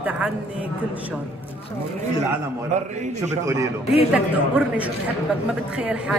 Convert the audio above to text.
عني كل شر. في العالم وراك، شو بتقولي له؟ ريتك تقبرني شو بحبك، ما بتخيل حالي.